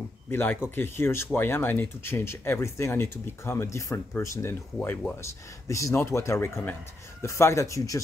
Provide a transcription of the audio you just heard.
be like, okay, here's who I am. I need to change everything. I need to become a different person than who I was. This is not what I recommend. The fact that you just